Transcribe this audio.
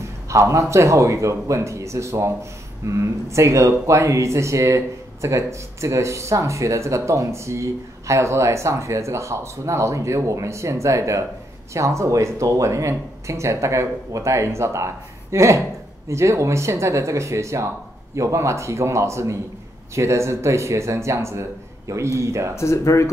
好，那最后一个问题是说，这个关于这些这个上学的这个动机，还有说来上学的这个好处，那老师你觉得我们现在的，其实好像这我也是多问的，因为听起来大概我大概已经知道答案，因为你觉得我们现在的这个学校有办法提供老师你觉得是对学生这样子有意义的？这是 very good。